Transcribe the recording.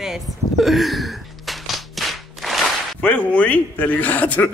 Péssimo. Foi ruim, tá ligado?